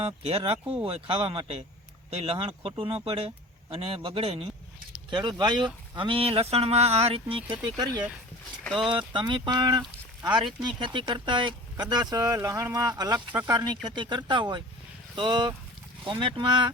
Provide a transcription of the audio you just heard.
ઘેર રાખવું હોય ખાવા માટે તો એ લહણ ખોટું ન પડે અને બગડે નહીં. ખેડૂત ભાઈઓ, અમે લસણમાં આ રીતની ખેતી કરીએ તો તમે પણ આ રીતની ખેતી કરતા હોય, કદાચ લહણમાં અલગ પ્રકારની ખેતી કરતા હોય તો કોમેન્ટમાં.